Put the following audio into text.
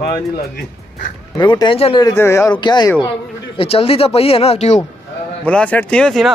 हाँ, नहीं लगी। मेरे को टेंशन ले लेते हो यार, वो क्या है वो? ये चलदी तो पई है ना ट्यूब, भला सेट थी वैसी ना।